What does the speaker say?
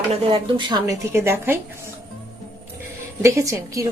আপনাদের একদম সামনে থেকে দেখাই। দেখেছেন কি?